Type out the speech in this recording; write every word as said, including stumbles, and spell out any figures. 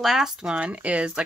Last one is like